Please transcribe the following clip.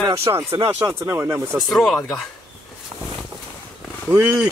Nema šanse, nema šanse, nemoj, nemoj sad. Srolat ga. Uj.